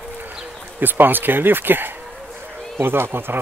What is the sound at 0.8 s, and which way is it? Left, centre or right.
Speech, right.